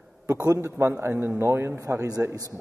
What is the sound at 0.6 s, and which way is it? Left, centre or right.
A man's voice, right.